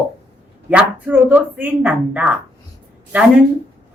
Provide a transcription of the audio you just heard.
약초로도 쓰인단다. 나는.